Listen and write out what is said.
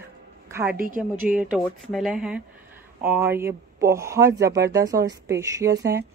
खादी के मुझे ये टोट्स मिले हैं और ये बहुत ज़बरदस्त और स्पेशियस हैं।